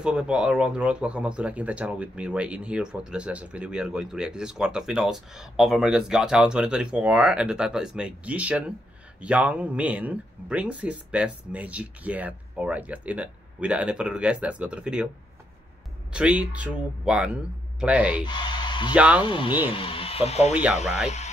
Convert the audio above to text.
People all around the world, welcome back to the King Channel with me, Ray. In here for today's lesson video, we are going to react. This is quarterfinals of America's Got Talent 2024, and the title is Magician Youngmin Brings His Best Magic Yet. Alright, guys, without any further ado, guys, let's go to the video. 3, 2, 1, play. Youngmin from Korea, right?